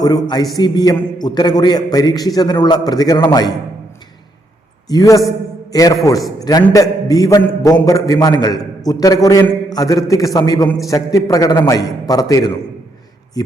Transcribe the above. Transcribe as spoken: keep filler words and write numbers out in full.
ഒരു I C B M Uttara Korea പരീക്ഷിച്ചതിനുള്ള പ്രതികരണമായി U S air force രണ്ട് B one bomber വിമാനങ്ങൾ ഉത്തര Korean അതിർത്തിക്ക് സമീപം ശക്തിപ്രകടനമായി പറത്തിയിരുന്നു.